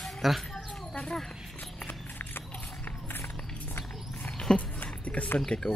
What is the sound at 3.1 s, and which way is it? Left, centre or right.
Music, left.